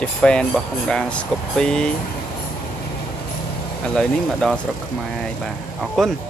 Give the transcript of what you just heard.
ជា fan របស់ Honda Scoopy ឥឡូវនេះមកដល់ស្រុកខ្មែរបាទអរគុណ។